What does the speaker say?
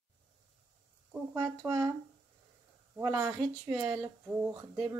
Coucou à toi. Voilà un rituel pour débloquer.